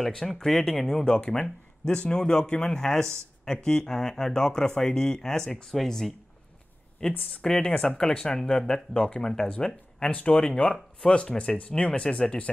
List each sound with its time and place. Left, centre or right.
0.0 s speech: centre
10.1 s speech: left
11.0 s speech: centre